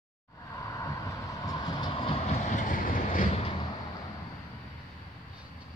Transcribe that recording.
(no speech)